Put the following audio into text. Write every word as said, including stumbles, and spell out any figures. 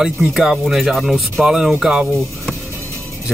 Kvalitní kávu, ne žádnou spálenou kávu.